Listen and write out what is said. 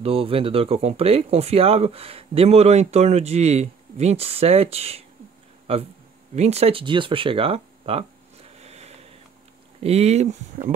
Do vendedor que eu comprei, confiável. Demorou em torno de 27 a 27 dias para chegar, tá? E